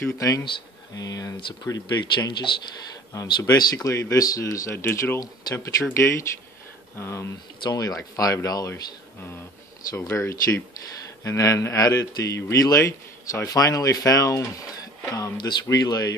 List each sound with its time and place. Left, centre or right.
0.2 s speech: left
3.7 s a man's voice: left
4.8 s speech: left
5.2 s speech: left
5.9 s a man's voice: left
7.6 s speech: left
9.9 s a man's voice: left
15.3 s speech: left